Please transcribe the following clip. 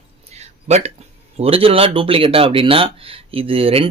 But ஒரிஜினலாக டூப்ளிகேட்டாக அப்படின்னா இது ரெண்டு.